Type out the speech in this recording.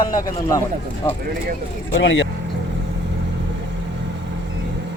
നിന്നാൽ മതി. 1 മണിക്ക്.